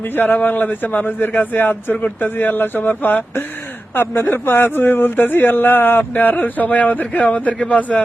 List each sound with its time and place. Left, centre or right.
0.2 s speech: left